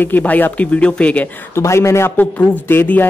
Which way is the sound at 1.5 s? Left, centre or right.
Left.